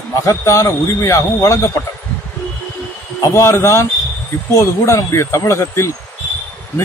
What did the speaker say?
மகத்தான உரிமையாகவும் வழங்கப்பட்டது. அவ்வாறுதான் இப்போது கூட நம்முடைய தமிழகத்தில்.